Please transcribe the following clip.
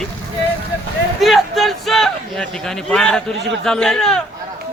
7300. या ठिकाणी पांढऱ्या तुरीची बीट चालू आहे.